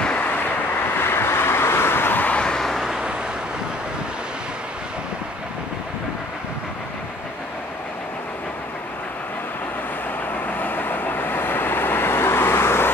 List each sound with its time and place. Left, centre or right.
0.0 s vehicle: left
0.9 s vehicle: left
2.2 s vehicle: left
2.5 s vehicle: centre
10.4 s vehicle: left